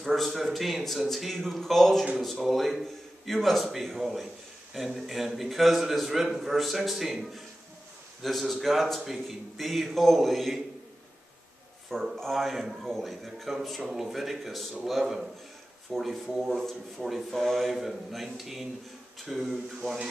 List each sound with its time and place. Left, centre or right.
0.0 s a man's voice: centre
12.2 s a man's voice: centre
17.7 s a man's voice: centre